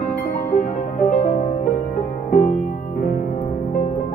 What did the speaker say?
(no speech)